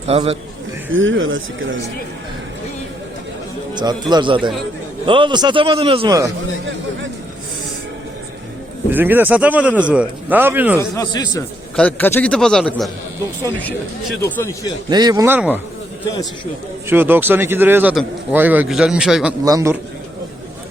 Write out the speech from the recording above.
Evet. İyi valla şükür abi. Sattılar zaten. Ne oldu, satamadınız mı? Bizimki de satamadınız mı? Ne yapıyorsunuz? Nasılsın? Kaça gitti pazarlıklar? 93'e, şey 92'ye. Neyi bunlar mı? Bir tanesi şu. Şu 92 liraya zaten. Vay vay, güzelmiş hayvan lan dur.